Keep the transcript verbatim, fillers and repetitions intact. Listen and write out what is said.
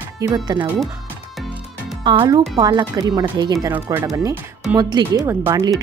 ಇವತ್ತು ನಾವು ಆಲೂ ಪಾಲಕ್ ಕರಿ ಮಾಡೋದು ಹೇಗೆ ಅಂತ ನೋಡ್ಕೊಳ್ಳೋಣ ಬನ್ನಿ. ಮೊದಲಿಗೆ ಒಂದು ಬಾಣಲಿ.